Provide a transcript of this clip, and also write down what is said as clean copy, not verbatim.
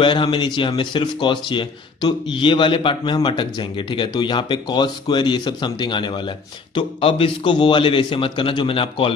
हमें नहीं चाहिए, हमें सिर्फ कॉस चाहिए, तो ये वाले पार्ट में हम अटक जाएंगे, ठीक है। तो यहाँ पे कॉस स्क्वायर ये सब समथिंग आने वाला है। तो अब इसको वो वाले वे से मत करना जो मैंने आपको।